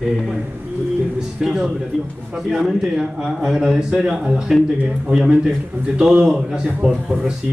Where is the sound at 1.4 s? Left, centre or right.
Centre.